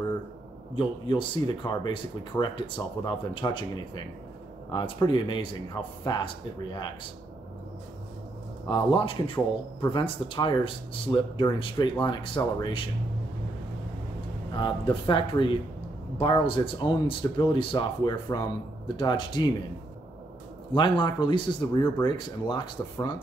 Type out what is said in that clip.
You'll see the car basically correct itself without them touching anything. It's pretty amazing how fast it reacts. Launch control prevents the tires slip during straight line acceleration. The factory borrows its own stability software from the Dodge Demon. Line lock releases the rear brakes and locks the front.